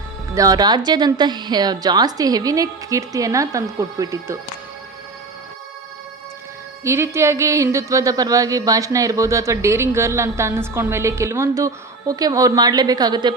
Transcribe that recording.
ರಾಜ್ಯಾದ್ಯಂತ ಜಾಸ್ತಿ ಹೆವಿನೇ ಕೀರ್ತಿಯನ್ನು ತಂದು ಕೊಟ್ಬಿಟ್ಟಿತ್ತು. ಈ ರೀತಿಯಾಗಿ ಹಿಂದುತ್ವದ ಪರವಾಗಿ ಭಾಷಣ ಇರ್ಬೋದು ಅಥವಾ ಡೇರಿಂಗ್ ಗರ್ಲ್ ಅಂತ ಅನ್ನಿಸ್ಕೊಂಡ್ಮೇಲೆ ಕೆಲವೊಂದು ಓಕೆ ಅವ್ರು ಮಾಡಲೇಬೇಕಾಗುತ್ತೆ.